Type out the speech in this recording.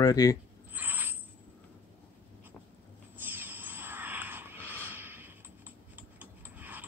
Already.